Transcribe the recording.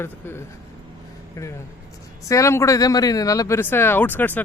சேலம் கூட இதே மாதிரி நல்ல பெருசாக அவுட்ஸ்கர்ட்ஸில்.